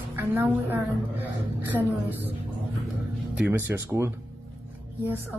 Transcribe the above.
And now we are in Khan Yunis. Do you miss your school? Yes.